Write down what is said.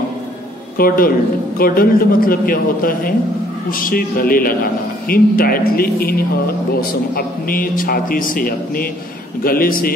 Cuddled, cuddled मतलब क्या होता है? उससे गले लगाना। Him tightly in her bosom, अपनी छाती से, अपने गले से।